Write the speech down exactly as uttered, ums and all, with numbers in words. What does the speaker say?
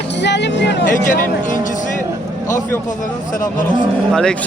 yüz elli milyon. Ege'nin incisi Afyon Pazarı'nın selamlar olsun. Aleyküm.